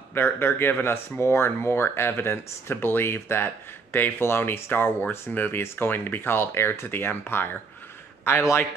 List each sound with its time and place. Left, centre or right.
0.1 s a man's voice: left